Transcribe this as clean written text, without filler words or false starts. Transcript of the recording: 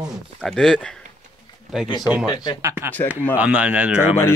I did. Thank you so much. Check him out. I'm not an editor. I'm an